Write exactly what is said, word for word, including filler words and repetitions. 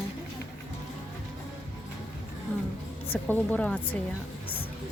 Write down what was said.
Це колаборація з